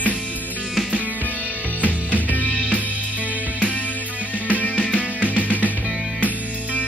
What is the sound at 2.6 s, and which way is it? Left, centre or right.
Music, right.